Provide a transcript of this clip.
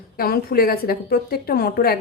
কেমন ফুলে গেছে দেখো, প্রত্যেকটা মটর।